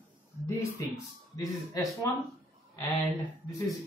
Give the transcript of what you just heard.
These things, this is S1 and this is